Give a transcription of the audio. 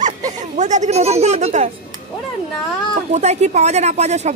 বলছে আজকে নতুন খুলে দোকান। ওরা না, কোথায় কি পাওয়া যায় না পাওয়া যায় সব।